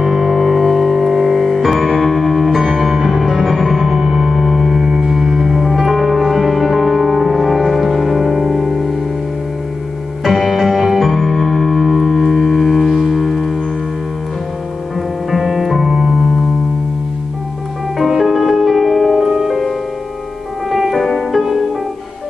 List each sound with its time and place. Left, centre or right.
0.0 s music: centre
10.3 s music: centre
15.3 s music: centre
17.9 s music: centre
20.7 s music: centre